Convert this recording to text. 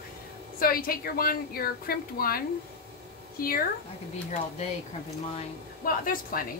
So you take your crimped one here. I could be here all day crimping mine. Well, there's plenty.